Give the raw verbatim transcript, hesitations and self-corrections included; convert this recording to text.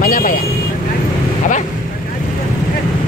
Namanya apa ya? Apa?